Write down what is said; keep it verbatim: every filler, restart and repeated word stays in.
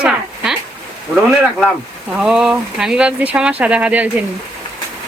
হ্যাঁ, ওটা রাখলাম। ও, আমি ভাবছি সমস্যা দেখা দিয়েছে।